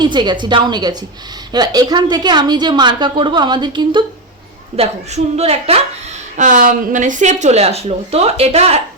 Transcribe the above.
নিচে গেছি, ডাউনে গেছি। এবার এখান থেকে আমি যে মার্কা করব, আমাদের কিন্তু দেখো সুন্দর একটা মানে শেপ চলে আসলো। তো এটা